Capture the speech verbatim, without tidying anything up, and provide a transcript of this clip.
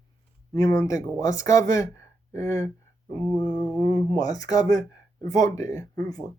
Nie mam tego łaskawy, yy, łaskawy wody.